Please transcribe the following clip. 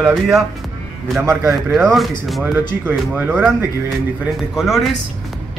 La vida de la marca Depredador, que es el modelo chico y el modelo grande, que vienen en diferentes colores.